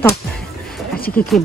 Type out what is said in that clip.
Top. عرفتي كي.